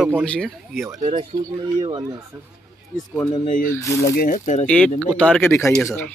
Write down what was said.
कौन सी है? ये वाली। पैराशूट में ये वाले हैं सर, इस कोने में ये जो लगे हैं पैराशूट एक उतार के दिखाइए सर।